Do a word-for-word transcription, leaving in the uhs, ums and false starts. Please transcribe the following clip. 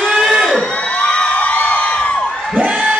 เย้